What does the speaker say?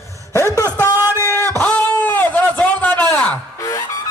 हिंदुस्तानी भाऊ, जरा जोरदार टाळ्या.